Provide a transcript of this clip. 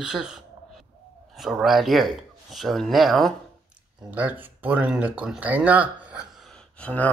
So right here. So now let's put in the container. So now.